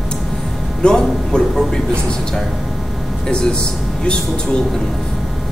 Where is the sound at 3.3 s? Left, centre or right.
Left.